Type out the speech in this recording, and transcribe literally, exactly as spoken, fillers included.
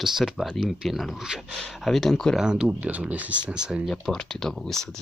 Osservati in piena luce. Avete ancora un dubbio sull'esistenza degli apporti dopo questa?